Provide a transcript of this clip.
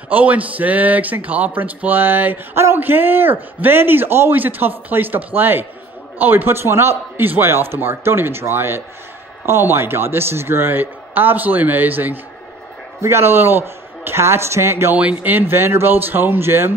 0-6 in conference play. I don't care. Vandy's always a tough place to play. Oh, he puts one up. He's way off the mark. Don't even try it. Oh my God, this is great. Absolutely amazing. We got a little Cats chant going in Vanderbilt's home gym.